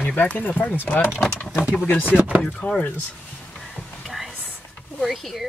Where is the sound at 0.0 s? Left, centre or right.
Left.